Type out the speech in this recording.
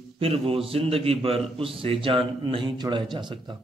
फिर वो ज़िंदगी भर उससे जान नहीं छुड़ाया जा सकता।